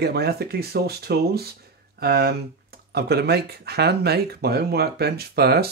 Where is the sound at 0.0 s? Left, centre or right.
Right.